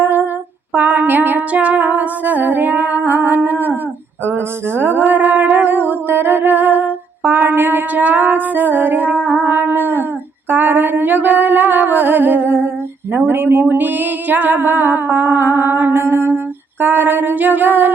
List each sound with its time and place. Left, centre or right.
0.0 s humming: right
0.7 s music: right
1.5 s music: right
4.3 s music: right
13.1 s music: right